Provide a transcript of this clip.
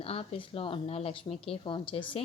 ఆఫీస్లో ఉన్న లక్ష్మికి ఫోన్ చేసి.